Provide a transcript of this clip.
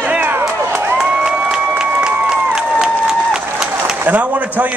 And I want to tell you